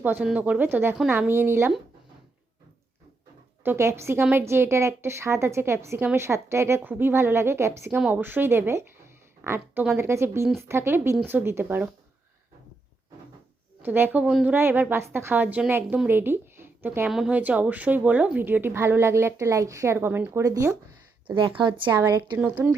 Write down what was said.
পছন্দ করবে। তো দেখো নামিয়ে নিলাম। তো ক্যাপসিকামের যে এটার একটা স্বাদ আছে, ক্যাপসিকামের স্বাদটা এটা খুবই ভালো লাগে। ক্যাপসিকাম অবশ্যই দেবে, আর তোমাদের কাছে বিনস থাকলে বিনসও দিতে পারো। তো দেখো বন্ধুরা, এবার পাস্তা খাওয়ার জন্য একদম রেডি। তো কেমন হয়েছে অবশ্যই বলো। ভিডিওটি ভালো লাগলে একটা like, share, comment করে দিও। তো দেখা হচ্ছে আবার একটা নতুন।